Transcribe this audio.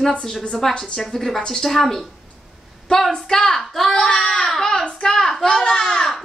W nocy, żeby zobaczyć, jak wygrywacie z Czechami. Polska! Kola! Polska! Kola!